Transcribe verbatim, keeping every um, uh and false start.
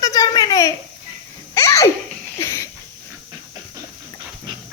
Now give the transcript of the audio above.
অত্যাচার মেনে। এই!